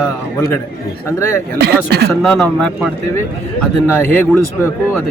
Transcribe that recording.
ಒಳಗಡೆ. ಅಂದರೆ ಎಲ್ಲ ಸೋರ್ಸನ್ನು ನಾವು ಮ್ಯಾಪ್ ಮಾಡ್ತೀವಿ. ಅದನ್ನು ಹೇಗೆ ಉಳಿಸ್ಬೇಕು ಅದು.